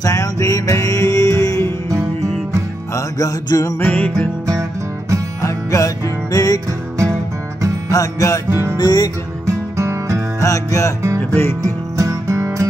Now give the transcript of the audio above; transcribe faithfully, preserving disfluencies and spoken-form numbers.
Sounds they made. I got Jamaican, I got Jamaican, I got Jamaican, I got Jamaican.